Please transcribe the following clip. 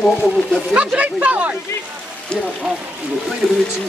Kom erin, power! Gerard Haaf in de tweede positie.